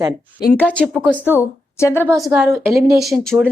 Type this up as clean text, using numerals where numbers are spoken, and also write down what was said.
ఇంకా చెప్పుకొస్తూ చంద్రబోస్ గారు ఎలిమినేషన్.